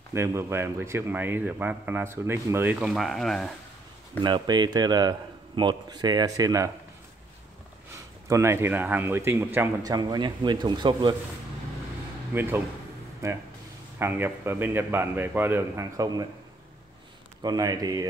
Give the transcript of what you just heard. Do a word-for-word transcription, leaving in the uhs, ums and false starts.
Đây vừa về một cái chiếc máy rửa bát Panasonic mới có mã là en pê tê rờ một xê e xê en. Con này thì là hàng mới tinh một trăm phần trăm các bác nhé, nguyên thùng xốp luôn, nguyên thùng. Này, hàng nhập ở bên Nhật Bản về qua đường hàng không đấy. Con này thì